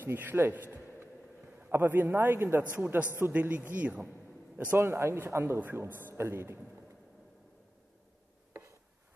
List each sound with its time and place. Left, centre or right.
0.0 s a man's voice: right
2.7 s speech: right
4.7 s a man's voice: right